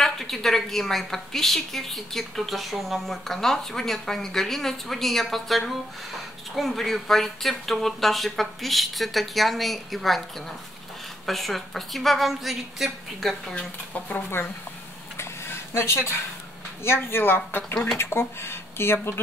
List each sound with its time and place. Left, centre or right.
0.0 s a woman's voice: centre
11.2 s a woman's voice: centre
13.5 s speech: left
15.1 s a sound: left
16.8 s speech: left